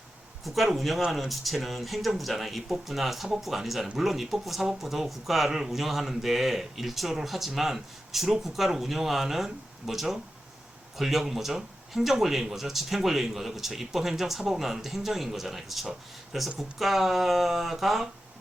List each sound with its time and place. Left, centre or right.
0.4 s speech: centre